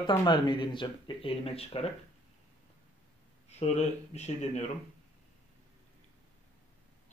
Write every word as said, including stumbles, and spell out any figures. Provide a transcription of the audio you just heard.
Vermeyi deneyeceğim elime çıkarak. Şöyle bir şey deniyorum.